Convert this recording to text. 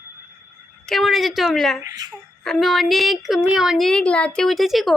কেমন আছো তোমরা? আমি অনেক লাতে উঠেছি গো।